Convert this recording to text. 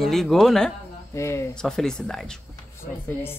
Ligou, né? É. Só felicidade. Só felicidade.